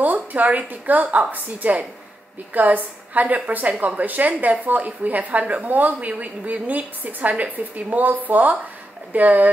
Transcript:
Theoretical oxygen, because 100% conversion. Therefore, if we have 100 mole, we will need 650 mole for the